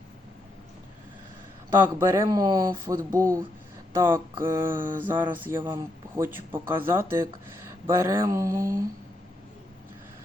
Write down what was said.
Так, беремо футбол. Так, зараз я вам хочу показати. Беремо.